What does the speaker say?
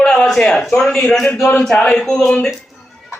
కూడా అలా చేయాలి. చూడండి, ఈ రెండు దూరం చాలా ఎక్కువగా ఉంది.